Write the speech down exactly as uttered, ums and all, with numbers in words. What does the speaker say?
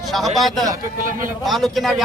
ಶಹಬಾದ್ ತಾಲೂಕಿನ.